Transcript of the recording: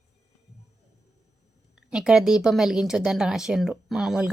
ఇక్కడ దీపం వెలిగించొద్దని రాసిండ్రు మామూలుగా.